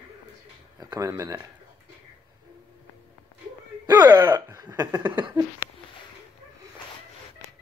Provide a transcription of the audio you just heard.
I'll come in a minute.